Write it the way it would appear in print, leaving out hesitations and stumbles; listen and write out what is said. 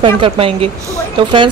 Spend कर पाएंगे। तो फ्रेंड्स।